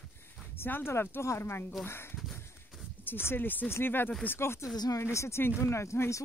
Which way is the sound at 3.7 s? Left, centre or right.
Left.